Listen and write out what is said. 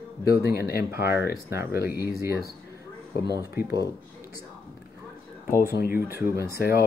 Building an empire is not really easy as what most people post on YouTube and say, oh,